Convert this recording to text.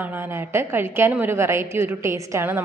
കാണാനായിട്ട്. കഴിക്കാനും ഒരു വെറൈറ്റി ഒരു ടേസ്റ്റാണ്.